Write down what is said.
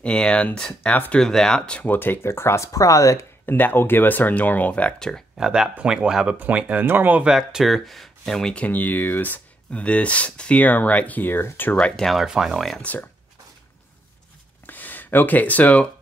And after that, we'll take their cross product, and that will give us our normal vector. At that point, we'll have a point and a normal vector, and we can use this theorem right here to write down our final answer. Okay, so